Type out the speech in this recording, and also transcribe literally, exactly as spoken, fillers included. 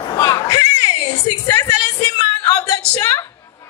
Hey, His Excellency man of the chair.